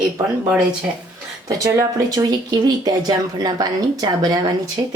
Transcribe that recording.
એ પણ બળે છે. તો ચલો આપણે જોઈએ કેવી રીતે આ જામફળના પાનની ચા બનાવવાની છે.